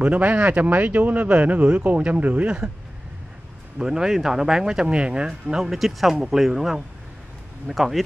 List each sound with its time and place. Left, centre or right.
0.0 s speech: right
3.7 s speech: centre
5.6 s speech: centre